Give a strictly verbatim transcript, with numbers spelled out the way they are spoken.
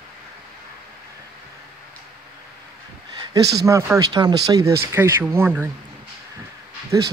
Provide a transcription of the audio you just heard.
This is my first time to see this, in case you're wondering. This